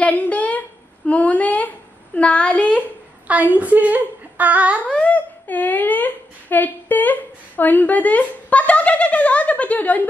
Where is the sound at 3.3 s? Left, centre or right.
Right.